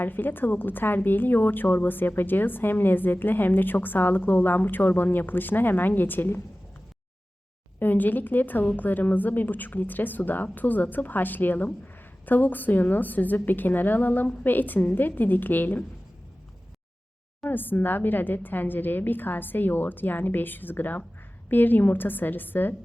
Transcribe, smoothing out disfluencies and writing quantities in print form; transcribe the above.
Tarifiyle tavuklu terbiyeli yoğurt çorbası yapacağız. Hem lezzetli hem de çok sağlıklı olan bu çorbanın yapılışına hemen geçelim. Öncelikle tavuklarımızı 1,5 litre suda tuz atıp haşlayalım. Tavuk suyunu süzüp bir kenara alalım ve etini de didikleyelim. Sonrasında bir adet tencereye bir kase yoğurt yani 500 gram, bir yumurta sarısı,